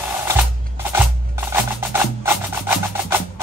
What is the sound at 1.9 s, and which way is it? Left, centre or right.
Music, centre.